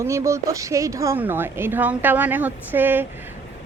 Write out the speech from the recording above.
ঢঙি বলতো সেই ঢং নয়, এই ঢংটা মানে হচ্ছে।